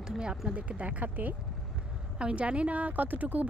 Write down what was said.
মাধ্যমে আপনাদেরকে দেখাতে। আমি জানি না কতটুকু।